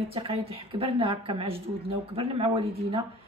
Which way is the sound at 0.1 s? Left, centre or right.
Centre.